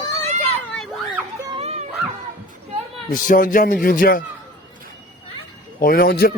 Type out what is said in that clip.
Bir şey oynayacak mı Gülce? Oynanacak.